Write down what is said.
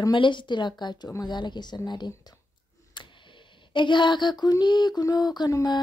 Malee sitti lakkaa jechuudha magaala keessa naa deemtu. Egaa akka kuni kunoo kanuma.